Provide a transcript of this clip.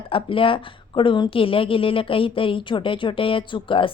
आपल्याकडून केल्या गेलेल्या काहीतरी छोट्या छोट्या या चुका.